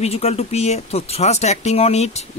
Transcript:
Equal to PA. তো thrust acting on it.